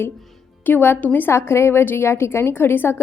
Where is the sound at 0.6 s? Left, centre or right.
Left.